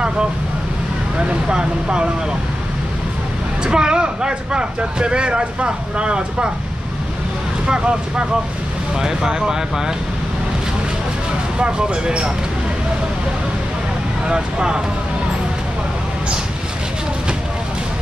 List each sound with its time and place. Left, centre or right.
1.5 s speech: right
3.6 s speech: right
7.6 s speech: right
11.5 s speech: right
14.2 s speech: right